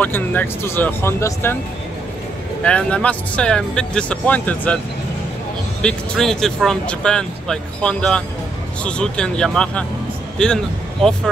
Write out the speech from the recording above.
Walking next to the Honda stand, and I must say I'm a bit disappointed that big trinity from Japan like Honda, Suzuki and Yamaha didn't offer.